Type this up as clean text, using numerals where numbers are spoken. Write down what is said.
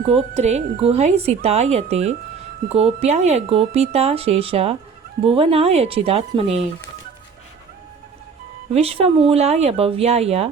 ಗೋಪ್ತ್ರೆ ಗುಹೈ ಸಿತಾಯತೆ ಗೋಪ್ಯಾಯ ಗೋಪಿತಾಶೇಷ ಭುವನಾಯ ಚಿದಾತ್ಮನೆ. ವಿಶ್ವಮೂಲಾಯ ಭವ್ಯಾಯ.